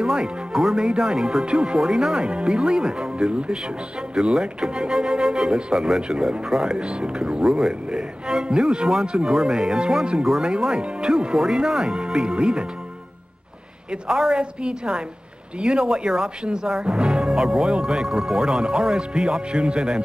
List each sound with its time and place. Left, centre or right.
0.0 s speech: centre
14.0 s speech: centre